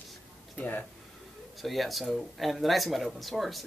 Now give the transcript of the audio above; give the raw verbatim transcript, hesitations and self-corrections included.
Yeah. So yeah, so, and the nice thing about open source